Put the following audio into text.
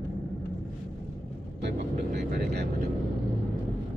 Phải bật đường này ba đi làm mới được.